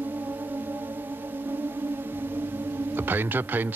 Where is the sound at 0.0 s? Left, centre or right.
Right.